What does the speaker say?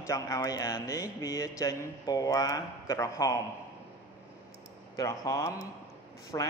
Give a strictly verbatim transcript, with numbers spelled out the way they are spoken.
ចង់ឲ្យអានេះវាចេញពណ៌ក្រហមក្រហម flash។